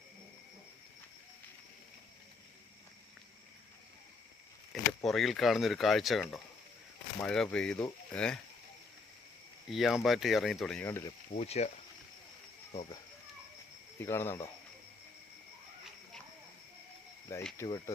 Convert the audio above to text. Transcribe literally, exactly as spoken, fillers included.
എന്റെ പുറകിൽ കാണുന്നൊരു കാഴ്ച കണ്ടോ? മഴ പെയ്തു. ഏ ഈയാമ്പാറ്റ ഇറങ്ങി തുടങ്ങി, കണ്ടില്ലേ? പൂച്ച നോക്ക്, ഈ കാണുന്നുണ്ടോ? ലൈറ്റ് വെട്ട്.